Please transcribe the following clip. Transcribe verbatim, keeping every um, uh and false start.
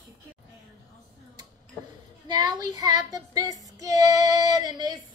Now we have the biscuit, and it's